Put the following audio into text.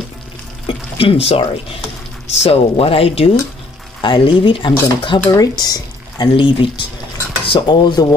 Sorry. So what I do, I leave it, I'm going to cover it and leave it so all the